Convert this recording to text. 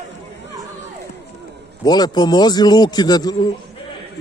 Bole, pomozi Luki da.